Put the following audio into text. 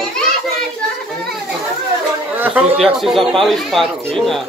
Ty jak si zapálí zpátky, ne?